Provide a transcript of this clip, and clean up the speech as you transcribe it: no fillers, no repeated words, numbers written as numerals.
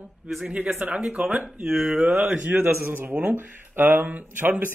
Wir sind hier gestern angekommen. Ja, hier, das ist unsere Wohnung. Schaut ein bisschen